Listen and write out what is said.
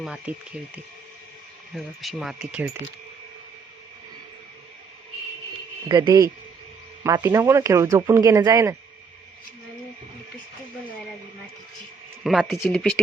मातीत खेळते. बघा कशी माती खेळते. गधे, माती नको ना खेळू, झोपून घेणं जाय ना. लिपस्टिक बनवायला लागली मातीची. मातीची लिपस्टिक.